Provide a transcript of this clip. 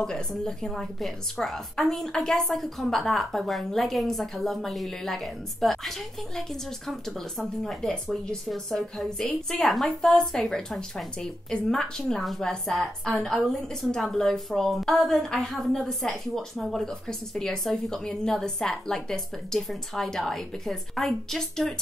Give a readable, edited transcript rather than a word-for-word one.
Joggers and looking like a bit of a scruff. I mean, I guess I could combat that by wearing leggings. Like, I love my Lulu leggings, but I don't think leggings are as comfortable as something like this where you just feel so cozy. So yeah, my first favourite of 2020 is matching loungewear sets, and I will link this one down below from Urban. I have another set if you watched my What I Got for Christmas video. Sophie got me another set like this, but different tie-dye, because I just don't